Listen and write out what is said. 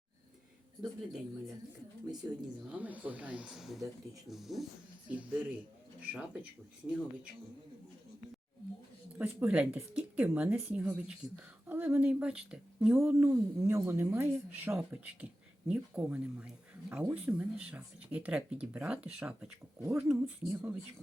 Добрий день, малятка! Ми сьогодні з вами пограємося в дидактичну гру "Підбери шапочку сніговичку". Ось погляньте, скільки в мене сніговичків. Але вони, бачите, ні одного в нього немає шапочки, ні в кого немає. А ось у мене шапочка. І треба підібрати шапочку кожному сніговичку.